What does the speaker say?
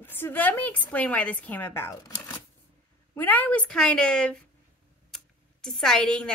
So let me explain why this came about. When I was kind of deciding that